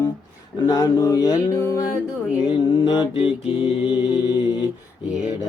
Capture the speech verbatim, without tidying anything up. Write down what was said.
నన్ను ఎన్నటికీ.